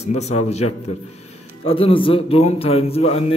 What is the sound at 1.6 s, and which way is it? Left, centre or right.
A man's voice, left.